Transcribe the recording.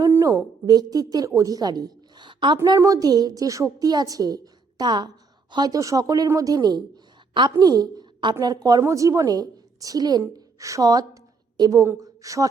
অনন্য ব্যক্তিত্বের অধিকারী। আপনার মধ্যে যে শক্তি আছে তা হয়তো সকলের মধ্যে নেই। আপনি আপনার কর্মজীবনে ছিলেন সৎ এবং।